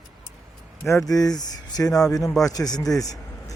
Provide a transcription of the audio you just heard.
Neredeyiz? Hüseyin abinin bahçesindeyiz.